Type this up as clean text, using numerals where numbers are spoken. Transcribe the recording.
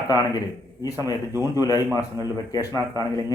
ആക്കുകയാണെങ്കിൽ ഈ സമയത്ത് ജൂൺ ജൂലൈ മാസങ്ങളിൽ വെക്കേഷൻ ആക്കുകയാണെങ്കിൽ.